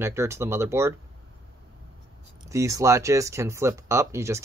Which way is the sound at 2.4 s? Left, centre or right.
Centre.